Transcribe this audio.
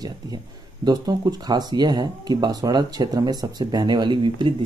जाती है। दोस्तों, कुछ खास यह है कि बांसवाड़ा क्षेत्र में सबसे बहने वाली विपरीत।